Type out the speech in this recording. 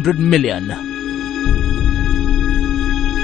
Million.